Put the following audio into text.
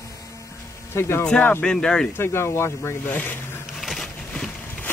Take that The towel been dirty. Take that and wash it, bring it back.